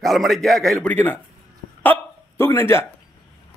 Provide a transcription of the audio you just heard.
காலை மடக்கியா, கையில் பிடிக்கணும். அப், தூக்கு நெஞ்சா.